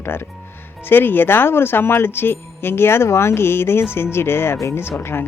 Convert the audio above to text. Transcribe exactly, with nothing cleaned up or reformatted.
சொல்கிறாரு. சரி, ஏதாவது ஒரு சமாளித்து எங்கேயாவது வாங்கி இதையும் செஞ்சிடு அப்படின்னு சொல்கிறாங்க.